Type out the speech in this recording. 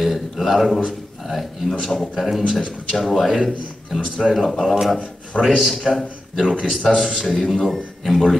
Largos y nos abocaremos a escucharlo a él, que nos trae la palabra fresca de lo que está sucediendo en Bolivia.